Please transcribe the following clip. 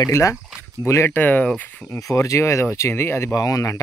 గడ్డిలా bullet 4G ఏదో వచ్చింది, అది బాగుందంట.